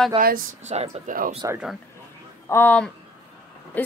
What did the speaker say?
Hi guys, sorry about that. Oh, sorry, John. This